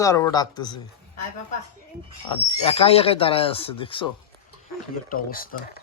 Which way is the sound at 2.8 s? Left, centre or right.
Centre.